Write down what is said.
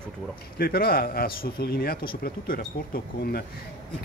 Futuro. Lei però ha sottolineato soprattutto il rapporto con i